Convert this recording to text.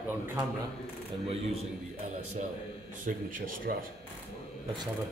On camera, and we're using the LSL signature Strat. Let's have a